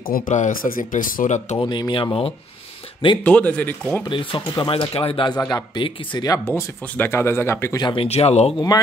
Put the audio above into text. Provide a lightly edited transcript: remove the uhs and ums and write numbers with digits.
Compra essas impressoras Toner em minha mão. Nem todas ele compra, ele só compra mais aquelas das HP, que seria bom se fosse daquelas das HP que eu já vendia logo. Mas